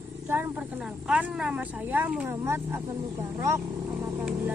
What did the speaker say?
Dan perkenalkan, nama saya Muhammad Afan Mubarok, nama panggilan